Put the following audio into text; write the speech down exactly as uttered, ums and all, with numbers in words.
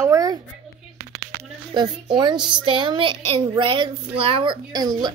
With orange stem and red flower and.